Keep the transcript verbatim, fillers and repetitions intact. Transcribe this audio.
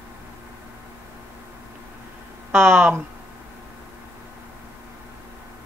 Um.